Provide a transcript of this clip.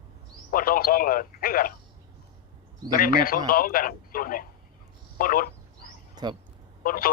งวด 22 ก็คือกัน ก็ได้ 802 คือกัน สูตรนี่บ่หลุด ครับ หลุดสู